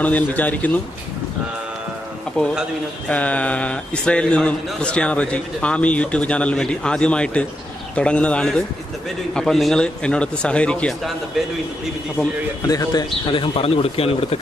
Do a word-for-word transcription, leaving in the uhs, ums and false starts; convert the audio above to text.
ഞാൻ വിചാരിക്കുന്നു. അപ്പോൾ ഇസ്രായേലിൽ നിന്നും ക്രിസ്ത്യാന റജി ആമി യൂട്യൂബ് ചാനലിന് വേണ്ടി ആദ്യമായിട്ട് തുടങ്ങുന്നതാണിത്. അപ്പം നിങ്ങൾ എന്നോടൊത്ത് സഹകരിക്കുക. അപ്പം അദ്ദേഹത്തെ അദ്ദേഹം പറഞ്ഞു കൊടുക്കുകയാണ് ഇവിടുത്തെ.